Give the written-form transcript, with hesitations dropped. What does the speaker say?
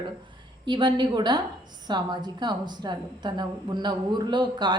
ఇవన్నీ కూడా సామాజిక అవసరాలు. తన ఉన్న ఊర్లో.